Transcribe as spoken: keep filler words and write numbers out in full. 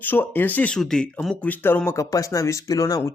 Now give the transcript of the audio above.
સો એંસી સુધી અમુક વિસ્તારોમાં કપાસના વીસ કિલોના.